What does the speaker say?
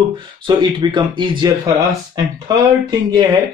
So it become easier for us. And third thing ये है।